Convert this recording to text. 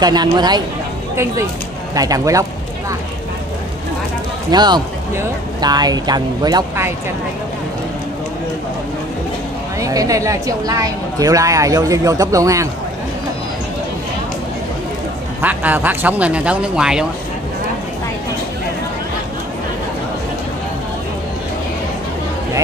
Kênh anh mới thấy. Kênh gì? Tài Trần Vlog. Nhớ không? Nhớ. Tài Trần Vlog. Tài Trần Vlog. Đấy, cái này là triệu like. Triệu like à, vô YouTube luôn nha. Phát sóng lên tới nước ngoài luôn.